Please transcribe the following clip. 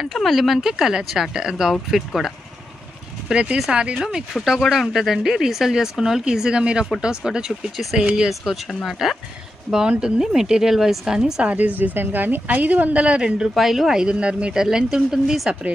అంటే మళ్ళీ మనకి కలర్ చార్ట్, అది అవుట్ఫిట్ కూడా. ప్రతి సారీలో మీకు ఫోటో కూడా ఉంటుందండి. రీసేల్ చేసుకున్న వాళ్ళకి ఈజీగా మీరు ఆ ఫొటోస్ కూడా చూపించి సేల్ చేసుకోవచ్చు అనమాట. బాగుంటుంది మెటీరియల్ వైజ్ కానీ సారీస్ డిజైన్ కానీ. 502 రూపాయలు, 5.5 మీటర్ లెంత్ ఉంటుంది. సపరేట్.